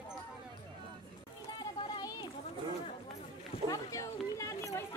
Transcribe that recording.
मिलाएर गर है। बाबु त्यो मिलाउने।